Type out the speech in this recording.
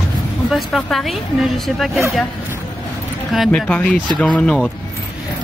On passe par Paris, mais je sais pas quelle gare. Mais Paris, c'est dans le nord.